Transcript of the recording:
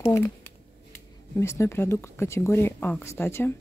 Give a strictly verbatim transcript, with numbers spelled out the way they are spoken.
Мясной продукт категории А, кстати.